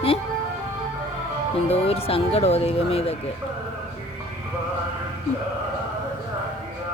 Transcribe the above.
എന്തോ ഒരു സങ്കടമോ ദൈവമേ ഇതൊക്കെ.